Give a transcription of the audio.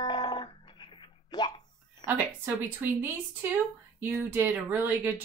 Yes. Okay, so between these two, you did a really good